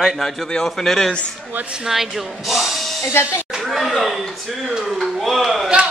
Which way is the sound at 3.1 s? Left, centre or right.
Left.